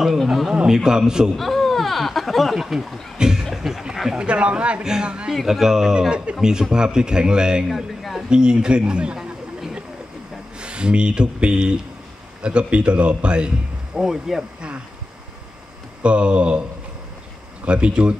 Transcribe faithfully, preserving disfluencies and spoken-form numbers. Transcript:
มีความสุข มันจะร้องไห้มันจะร้องไห้ แล้วก็มีสุขภาพที่แข็งแรงยิ่งยิ่งขึ้น มีทุกปีแล้วก็ปีต่อๆไป โอ้เยี่ยม ค่ะ ก็ขอให้พี่จูด